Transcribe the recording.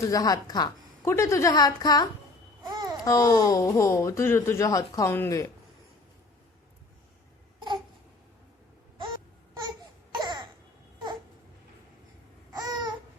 तुझा हात खा. कुठे तुझा हात खा? हो हो, तुझं तुझा हात खाऊन घे.